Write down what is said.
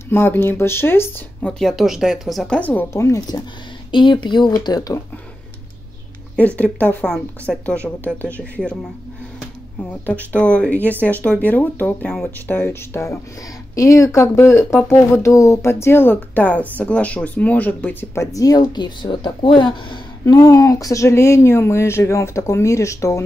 Магний B6, вот я тоже до этого заказывала, помните? И пью вот эту. L-триптофан, кстати, тоже вот этой же фирмы. Вот, так что, если я что беру, то прям вот читаю, читаю. И как бы по поводу подделок, да, соглашусь, может быть и подделки, и все такое. Но, к сожалению, мы живем в таком мире, что у